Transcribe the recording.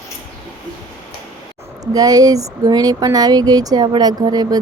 Guys, ગોયણી પણ આવી ગઈ છે આપણા ઘરે.